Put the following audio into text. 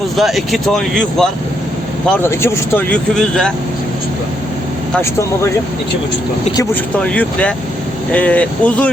Burada 2 ton yük var. Pardon, 2,5 ton yükümüzle. Kaç ton babacığım? 2,5 ton. 2,5 ton yükle uzun.